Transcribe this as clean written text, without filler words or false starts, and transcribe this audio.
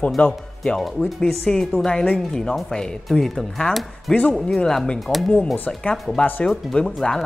Đâu, kiểu USB-C to Lightning thì nó cũng phải tùy từng hãng. Ví dụ như là mình có mua một sợi cáp của Baseus với mức giá là